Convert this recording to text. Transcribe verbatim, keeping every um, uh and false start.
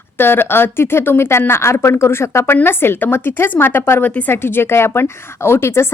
तर तिथे तुम्ही त्यांना अर्पण करू शकता. पण नसेल तर मग तिथेच माता पार्वतीसाठी जे काही आपण ओटीचं.